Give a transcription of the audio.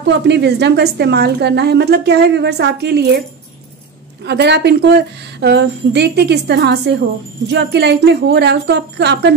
आपको अपनी विजडम का इस्तेमाल करना है। मतलब क्या है व्यूअर्स आपके लिए, अगर आप इनको देखते किस तरह से हो, जो आपकी लाइफ में हो रहा है उसको आपका।